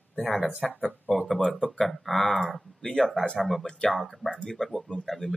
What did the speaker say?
Thứ hai là xác thực OTP token. Lý do tại sao mà mình cho các bạn biết password luôn, tại vì mình.